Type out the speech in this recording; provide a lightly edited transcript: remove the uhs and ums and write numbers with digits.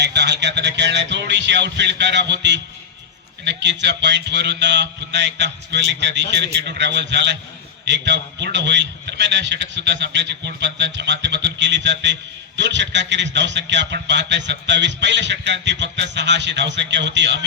एकदा हलक्या हाताने खेळलाय, थोडीशी आउटफील्ड खराब होती. नक्कीच पॉइंट वरून पुन्हा एकदा स्क्वेअर लेगच्या दिशेने चेंडू ट्रॅव्हल झालाय. एक धाव पूर्ण होईल. दरम्यान षटक सुद्धा संपल्याची खूण पंचांच्या माध्यमातून केली जाते. दोन षटकाखेरीस धावसंख्या आपण पाहताय 27. पहिल्या षटकांती फक्त 6 अशी धावसंख्या होती.